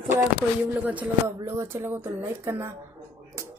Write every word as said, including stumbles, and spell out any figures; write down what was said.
तो आपको ये व्लॉग अच्छा लगा, व्लॉग अच्छा लगा तो लाइक करना।